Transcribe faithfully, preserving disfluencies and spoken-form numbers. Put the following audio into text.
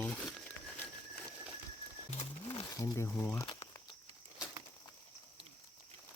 เห็นแต่หัว